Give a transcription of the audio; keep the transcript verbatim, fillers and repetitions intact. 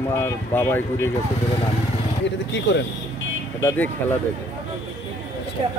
আমার বাবাই করে গেছে, ধরেন আমি করি। এটাতে কি করেন? এটা দিয়ে খেলা দেখে।